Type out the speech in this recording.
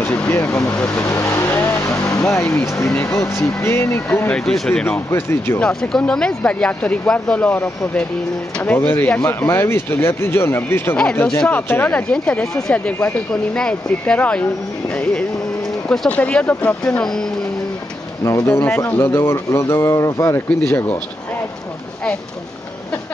Così pieni come questo giorno. Mai visti i negozi pieni come questi giorni. No, secondo me è sbagliato riguardo loro, poverini. A me poverini, ma hai visto gli altri giorni, ha visto quanta gente lo so, c'è? Però la gente adesso si è adeguata con i mezzi, però in questo periodo proprio non... No, lo devono fare il 15 agosto. Ecco, ecco.